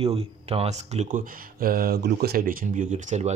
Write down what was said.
होगी, ट्रांस ग्लूकोसाइडेशन भी होगी और सेल।